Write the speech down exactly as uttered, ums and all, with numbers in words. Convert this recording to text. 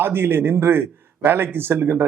பாதியிலே நின்று வேலைக்கு செல்கின்ற.